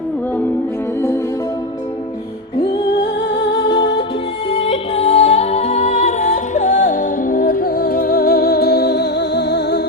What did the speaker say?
없는 그 길 따라가다.